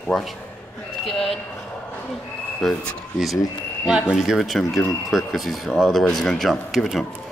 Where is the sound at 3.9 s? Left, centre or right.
Centre.